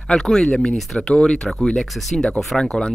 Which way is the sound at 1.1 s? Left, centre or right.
Left.